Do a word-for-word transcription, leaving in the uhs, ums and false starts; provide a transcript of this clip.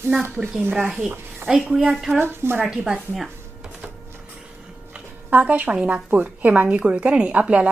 नागपूर केंद्र आहे. ऐकूया ठळक मराठी बातम्या. आकाशवाणी नागपूर, हेमांगी कुलकर्णी आपल्याला.